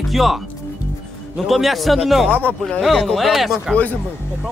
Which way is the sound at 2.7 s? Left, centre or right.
Centre.